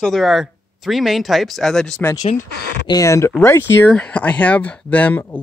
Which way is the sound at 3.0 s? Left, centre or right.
Left.